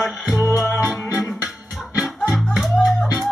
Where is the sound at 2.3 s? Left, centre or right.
Centre.